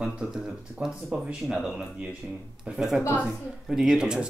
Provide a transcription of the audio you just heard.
Quanto si può avvicinare da 1 a 10? Perfetto, così. Vedi che io c'è.